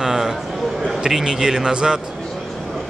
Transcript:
3 недели назад.